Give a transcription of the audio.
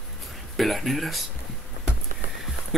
Velas negras.